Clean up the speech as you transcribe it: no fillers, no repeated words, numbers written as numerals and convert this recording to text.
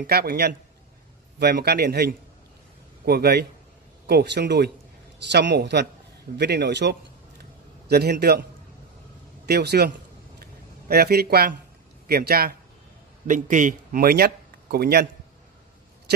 Các bệnh nhân về một ca điển hình của gãy cổ xương đùi sau mổ thuật vết định nội xốp dẫn hiện tượng tiêu xương. Đây là phim X quang kiểm tra định kỳ mới nhất của bệnh nhân.